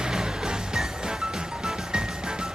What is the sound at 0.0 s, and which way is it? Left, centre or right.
Music, centre.